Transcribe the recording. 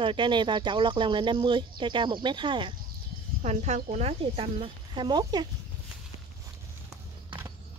Rồi cây này vào chậu lọt lòng là 50, cây cao 1m2 ạ. Hoành thân của nó thì tầm 21 nha.